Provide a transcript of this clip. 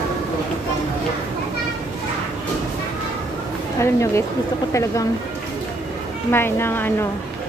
Alam nyo guys, gusto ko talagang kumain ng ano,